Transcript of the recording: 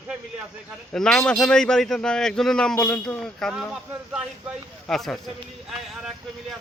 Family আছে এখানে। নাম আছে না এই বাড়িটার? না, একজনের নাম বলেন তো, কার নাম? আপনার জাহিদ ভাই। আচ্ছা। ফ্যামিলি আর এক ফ্যামিলি।